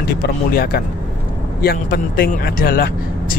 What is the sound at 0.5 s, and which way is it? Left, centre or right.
Speech, left.